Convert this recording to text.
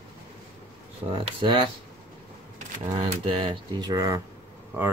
So that's that. And these are our